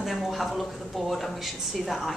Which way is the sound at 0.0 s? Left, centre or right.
Centre.